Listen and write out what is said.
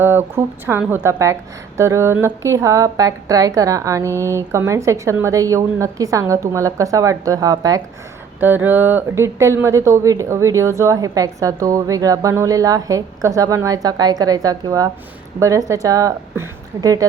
खूप छान होता पॅक. तर नक्की हा पॅक ट्राय करा आणि कमेंट सेक्शनमध्ये येऊन नक्की सांगा तुम्हाला कसा वाटतो हा पॅक. तर डिटेलमध्ये तो व्हिडिओ जो आहे पॅकचा तो वेगळा बनवलेला आहे, कसा बनवायचा, काय करायचा किंवा बऱ्याच त्याच्या डिटेल.